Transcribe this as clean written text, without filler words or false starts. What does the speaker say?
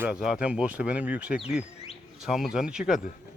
Zaten Boztepe'nin bir yüksekliği Çamlıca'nın iki katı.